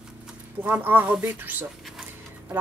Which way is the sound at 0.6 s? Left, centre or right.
Right.